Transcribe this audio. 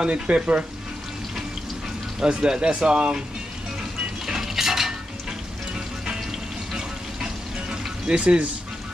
Bonnet pepper. What's that? That's this is.